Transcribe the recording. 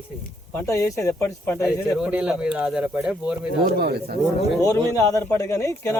పంట చేసేది ఎప్పటి పంట చేసేది? చెరువు నీళ్ళ మీద ఆధారపడే, బోర్ మీద? బోర్ మీద ఆధారపడి కానీ.